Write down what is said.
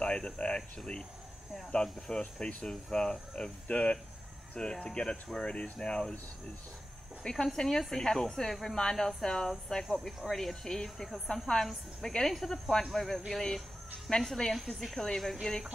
Day that they actually dug the first piece of dirt to get it to where it is now is We continuously have to remind ourselves like what we've already achieved, because sometimes we're getting to the point where we're really mentally and physically we're really